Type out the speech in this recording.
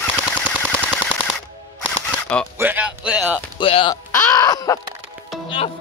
Oh.